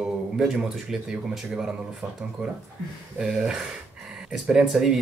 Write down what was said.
Un viaggio in motocicletta io come Che Guevara non l'ho fatto ancora. Esperienza di